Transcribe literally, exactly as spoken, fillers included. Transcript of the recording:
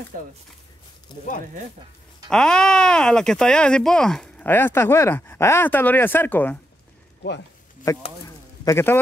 Ah, la que está allá, sí, po. Allá está afuera. Allá está la orilla del cerco. ¿Cuál? La, la que está.